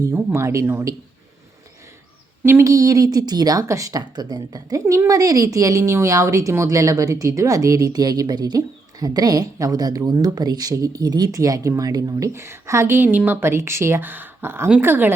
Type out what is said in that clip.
ನೀವು ಮಾಡಿ ನೋಡಿ. ನಿಮಗೆ ಈ ರೀತಿ ತೀರಾ ಕಷ್ಟ ಆಗ್ತದೆ ಅಂತಂದರೆ ನಿಮ್ಮದೇ ರೀತಿಯಲ್ಲಿ ನೀವು ಯಾವ ರೀತಿ ಮೊದಲೆಲ್ಲ ಬರಿತಿದ್ರು ಅದೇ ರೀತಿಯಾಗಿ ಬರೀರಿ. ಆದರೆ ಯಾವುದಾದ್ರೂ ಒಂದು ಪರೀಕ್ಷೆಗೆ ಈ ರೀತಿಯಾಗಿ ಮಾಡಿ ನೋಡಿ. ಹಾಗೆಯೇ ನಿಮ್ಮ ಪರೀಕ್ಷೆಯ ಅಂಕಗಳ.